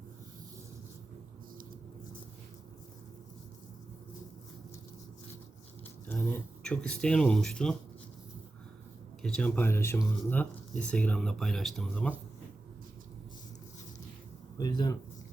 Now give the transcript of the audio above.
Yani çok isteyen olmuştu. Geçen paylaşımında Instagram'da paylaştığım zaman. O yüzden.